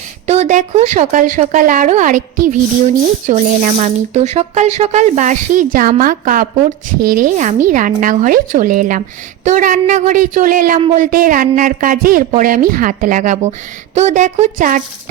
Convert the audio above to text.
তো দেখো সকাল সকাল আরও আরেকটি ভিডিও নিয়ে চলে এলাম আমি। তো সকাল সকাল বাসি জামা কাপড় ছেড়ে আমি রান্নাঘরে চলে এলাম। তো রান্নাঘরে চলে এলাম বলতে রান্নার কাজে এরপরে আমি হাত লাগাবো। তো দেখো 4টা।